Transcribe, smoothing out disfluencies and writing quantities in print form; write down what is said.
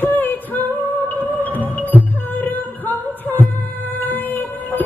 ยชม คือเรื่องของชาย